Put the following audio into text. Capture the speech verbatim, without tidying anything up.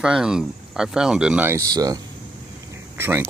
Found, I found a nice uh, tranquil.